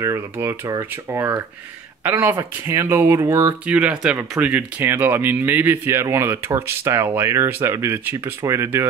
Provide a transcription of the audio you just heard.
With a blowtorch, or I don't know if a candle would work. You'd have to have a pretty good candle. I mean, maybe if you had one of the torch style lighters, that would be the cheapest way to do